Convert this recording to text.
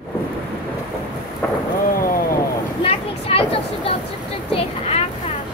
Oh. Het maakt niks uit als ze dat er tegenaan gaan.